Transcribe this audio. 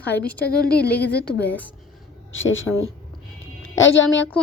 5 star জলদি লেগে যেত, ব্যাস শেষ। আমি এই যে আমি এখন।